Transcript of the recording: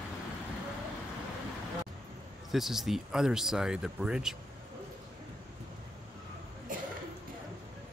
This is the other side of the bridge.